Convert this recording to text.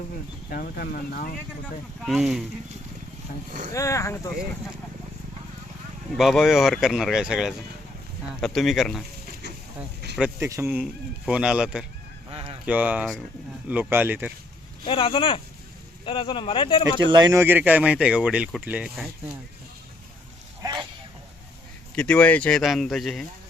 नाव कुठे? बाबा व्यवहार करणार काय सगळ्याचा? का तुम्ही करणार? काय? प्रत्यक्ष फोन आला तर किंवा लोक आली तर? ह्याची लाईन वगैरे काय माहिती आहे का? वडील कुठले आहे काय? माहित नाही आमचं. किती वयाचे आहेत अंदाजे हे?